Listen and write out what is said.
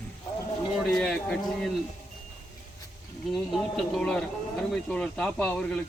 நம்முடைய கட்சியின் மூத்த தோழர், அருமை தோழர் தாப்பா அவர்களுக்கு.